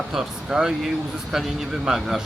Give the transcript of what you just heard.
Amatorska, jej uzyskanie nie wymaga.